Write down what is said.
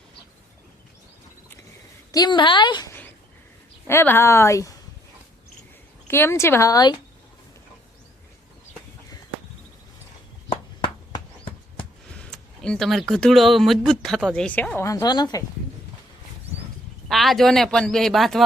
કેમ ભાઈ? એ ભાઈ, કેમ છે ભાઈ? એમ તમારે ગધુડો હવે મજબૂત થતો જાય છે હો, વાંધો નથી. આ જોને પણ બે બાંધવા.